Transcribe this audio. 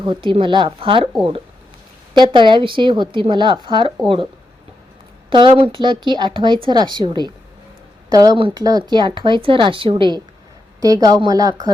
होती मला फार ओढ. त्या तळ्याविषयी होती मला फार ओढ. तळं म्हटलं की आठवायचं राशिवडे. तळं म्हटलं की आठवायचं राशिवडे. ते गाव मला.